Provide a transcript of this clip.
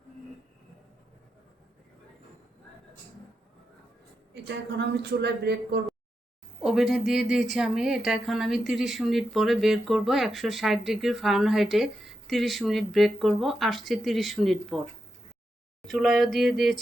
এটা এখন আমি চুলায় ব্রেক করব। ওভেনে দিয়ে দিয়েছি আমি। এটা এখন আমি 30 মিনিট পরে বের করব। 160 ডিগ্রি ফারেনহাইটে 30 মিনিট ব্রেক করব। আসছি 30 মিনিট পর। চুলায়ও দিয়ে দিয়েছি।